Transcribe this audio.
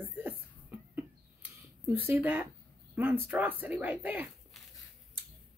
Is this? You see that monstrosity right there?